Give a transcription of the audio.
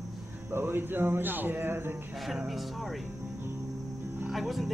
But we don't share the You shouldn't be sorry. I wasn't.